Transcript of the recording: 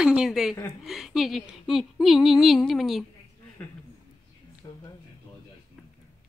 Nhìn gì? Nhìn, nhìn, nhìn, nhìn, nhìn đi mà nhìn.